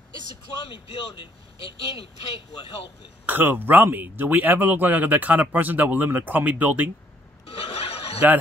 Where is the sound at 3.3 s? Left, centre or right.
Right.